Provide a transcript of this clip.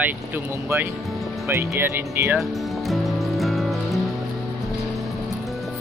Flight to Mumbai by Air India.